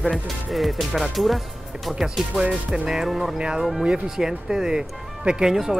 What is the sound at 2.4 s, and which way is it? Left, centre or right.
Speech, centre.